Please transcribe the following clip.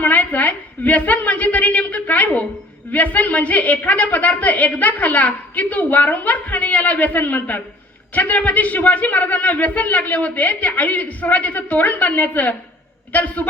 म्हणायचं आहे, व्यसन म्हणजे तरी नेमकं काय हो? व्यसन म्हणजे एखादा पदार्थ एकदा खाल्ला की तो वारंवार खाणे याला व्यसन म्हणतात. छत्रपती शिवाजी महाराजांना व्यसन लागले होते ते आई स्वराज्याचं तोरण बांधण्याचं. तर.